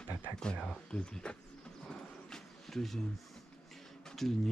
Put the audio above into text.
拍过来哈。对对，这些，这里。